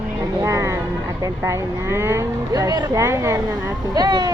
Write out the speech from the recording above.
Ayan, attend tayo ng pasyalan ng ating.